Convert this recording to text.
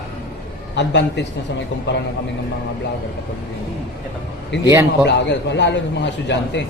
Advantage na sa may kumpara ng kami ng mga vlogger katulad ninyo. Ito po. Iyan Hindi mga po. vlogger, lalo ng mga estudyante.